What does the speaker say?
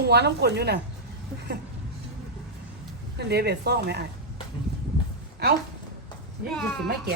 หัวน้ำกลนอยู่น่ะ นั่นเดเบ็ดซ่องไหมไอ้ เอ้า นี่คือสิไม่แกะ